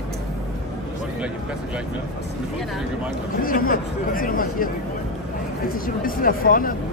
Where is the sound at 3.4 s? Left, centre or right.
Left.